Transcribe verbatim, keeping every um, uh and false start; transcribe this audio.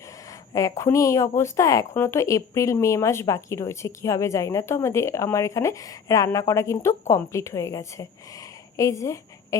এখনই এই অবস্থা, এখনও তো এপ্রিল মে মাস বাকি রয়েছে, কী হবে জানি না। তো আমাদের আমার এখানে রান্না করা কিন্তু কমপ্লিট হয়ে গেছে। এই যে।